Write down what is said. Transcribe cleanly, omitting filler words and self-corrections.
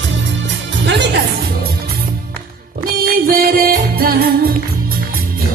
Palmitas. Mi vereda.